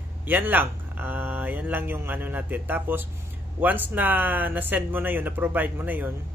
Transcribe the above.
Yan lang. Yan lang yung ano natin. Tapos, once na na-send mo na yun, na-provide mo na yun,